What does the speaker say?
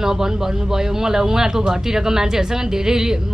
नभन् भन्नुभयो। मलाई उहाँको घरतिरको मान्छेहरूसँग धेरै।